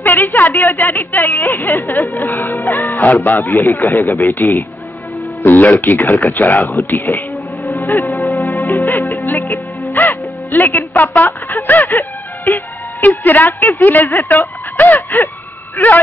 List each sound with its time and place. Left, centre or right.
0.0 s a woman's voice: left
3.0 s a woman's voice: left
3.3 s speech: left
4.2 s a woman's voice: left
8.3 s music: left
8.6 s music: left
10.9 s a woman's voice: left